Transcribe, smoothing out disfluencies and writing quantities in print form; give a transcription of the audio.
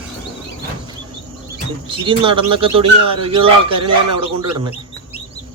ഇച്ചിരി നടന്നൊക്കെ തുടങ്ങിയ ആരോഗ്യമുള്ള ആൾക്കാരാണ് ഞാൻ അവിടെ കൊണ്ടിടുന്നത്.